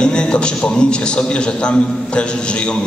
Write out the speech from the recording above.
To przypomnijcie sobie, że tam też żyją.